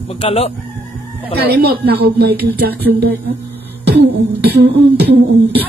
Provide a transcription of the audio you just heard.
Magkalo. Kalimot na ko Michael Jackson ba?